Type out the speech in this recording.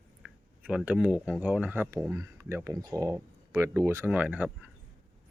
ส่วนจมูกของเขานะครับผมเดี๋ยวผมขอเปิดดูสักหน่อยนะครับ